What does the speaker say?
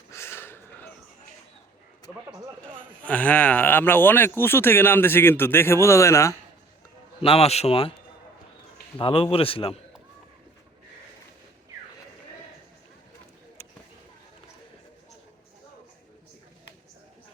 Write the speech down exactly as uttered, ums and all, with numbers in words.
হ্যাঁ, আমরা অনেক উঁচু থেকে নামতেছি, কিন্তু দেখে বোঝা যায় না নামার সময়। ভালো উপরে ছিলাম।